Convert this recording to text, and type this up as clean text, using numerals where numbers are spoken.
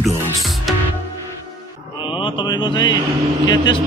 Noodles. तपाईँको चाहिँ के त्यस।